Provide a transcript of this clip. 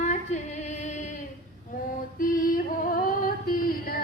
मोती होतील.